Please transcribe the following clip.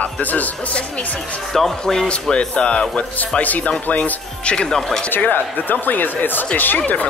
This is sesame seeds. Dumplings with spicy dumplings, chicken dumplings. Check it out. The dumpling is shaped differently.